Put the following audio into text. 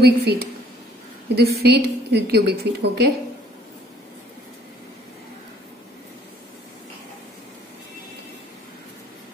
Cubic feet. இது feet, இது cubic feet. Okay.